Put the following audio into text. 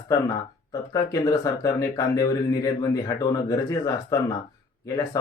असताना तत्काळ केंद्र सरकारने कांद्यावरील निर्यातबंदी हटवणं गरजेचं असताना गेल्या